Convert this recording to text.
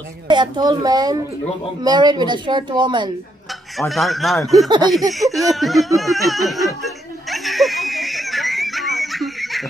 A tall man married with a short woman. I don't know.